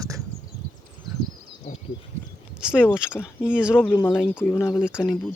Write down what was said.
А тут? Сливочка. Її зроблю маленькою, вона велика не буде.